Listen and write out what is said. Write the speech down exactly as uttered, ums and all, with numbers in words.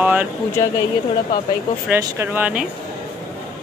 और पूजा गई है थोड़ा पापा को फ्रेश करवाने।